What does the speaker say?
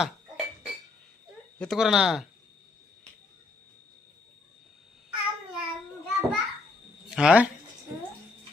এত করে না। হ্যাঁ।